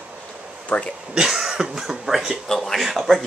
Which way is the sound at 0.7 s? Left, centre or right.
Left.